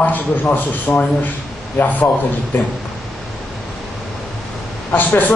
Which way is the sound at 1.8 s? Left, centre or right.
Left.